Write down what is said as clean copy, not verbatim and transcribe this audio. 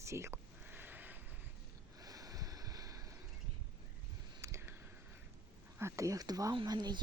Стільки. А тих два у мене є.